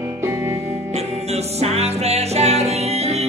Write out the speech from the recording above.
And the signs flash out.